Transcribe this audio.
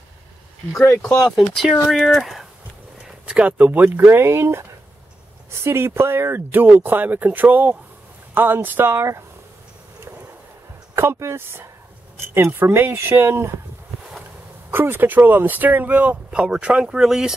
Gray cloth interior. It's got the wood grain, CD player, dual climate control, OnStar, compass, information, cruise control on the steering wheel, power trunk release.